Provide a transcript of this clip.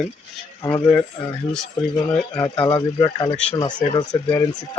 আমাদের হিউজ পরিমাণে তালা দিব্যা কালেকশন আছে। এটা হচ্ছে 1.5 ইঞ্চি।